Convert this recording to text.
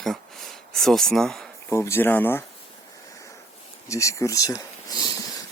Taka sosna poobdzierana. Gdzieś, kurczę.